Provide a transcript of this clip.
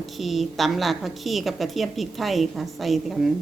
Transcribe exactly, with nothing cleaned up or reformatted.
ชีตำรากผักชีกับกระเทียมพริกไทยค่ะ ใส่กัน